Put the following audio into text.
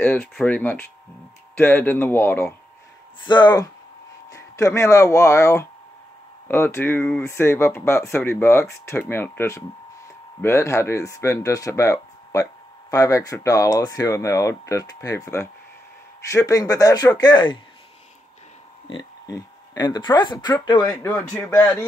Is pretty much dead in the water. So, took me a little while to save up about 70 bucks. Took me just a bit. Had to spend just about like $5 extra here and there just to pay for the shipping, but that's okay. And the price of crypto ain't doing too bad.